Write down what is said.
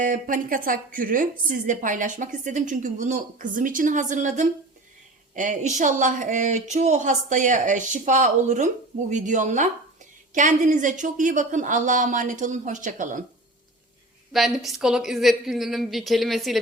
Panik atak kürü sizle paylaşmak istedim. Çünkü bunu kızım için hazırladım. İnşallah çoğu hastaya şifa olurum bu videomla. Kendinize çok iyi bakın. Allah'a emanet olun. Hoşça kalın. Ben de psikolog İzzet Güllü'nün bir kelimesiyle.